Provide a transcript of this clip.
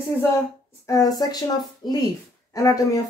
This is a section of leaf, anatomy of